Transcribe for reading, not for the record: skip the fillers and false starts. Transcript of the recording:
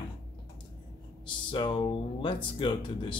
So let's go to this